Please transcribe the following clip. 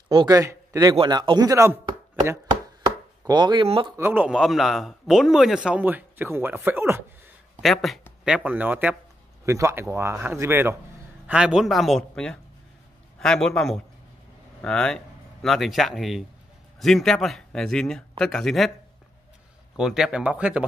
Ok, thì đây gọi là ống chất âm nhá. Có cái mức góc độ mà âm là 40 x 60 chứ không gọi là phễu rồi. Tép đây, tép còn nó tép huyền thoại của hãng JB rồi. 2431 nhá. 2431. Đấy, là tình trạng thì zin tép này, này zin nhá, tất cả zin hết. Còn tép em bóc hết cho.